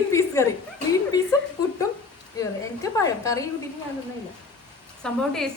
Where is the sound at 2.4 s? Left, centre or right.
Centre.